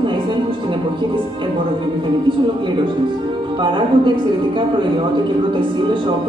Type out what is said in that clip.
Να εισέλθουν στην εποχή της εμποροβιομηχανικής ολοκλήρωσης. Παράγονται εξαιρετικά προϊόντα και πρώτες ύλες όπως